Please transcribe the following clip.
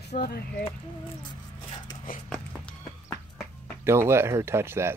Don't let her touch that,